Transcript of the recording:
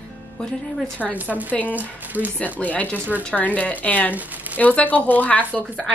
What did I return? Something recently. I just returned it and it was like a whole hassle because